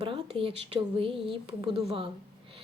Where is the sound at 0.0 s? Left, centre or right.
Right.